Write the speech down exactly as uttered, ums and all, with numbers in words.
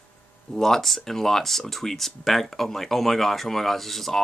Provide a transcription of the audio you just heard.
Lots and lots of tweets back. I'm like, oh my gosh, oh my gosh, this is awesome.